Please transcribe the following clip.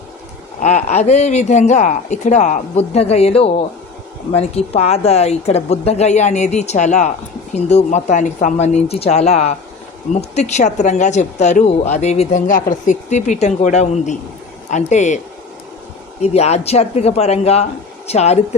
అదేవిధంగా ఇక్కడ బుద్ధగయలో మనకి ఇక్కడ బుద్ధగయ అనేది చాలా హిందూ మతానికి సంబంధించి చాలా ముక్తి క్షేత్రంగా చెప్తారు. అదేవిధంగా అక్కడ శక్తిపీఠం కూడా ఉంది. అంటే ఇది ఆధ్యాత్మిక పరంగా చారిత్రక.